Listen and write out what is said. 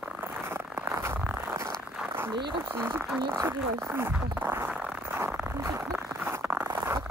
근데 7시 20분 일출이라 했으니까 30분?